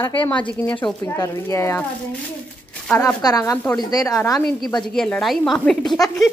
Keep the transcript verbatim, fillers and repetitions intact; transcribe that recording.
रखा है माँ जी की शॉपिंग कर रही है यार। और अब करांगा हम थोड़ी देर आराम, इनकी बज गई है लड़ाई माँ बेटिया की।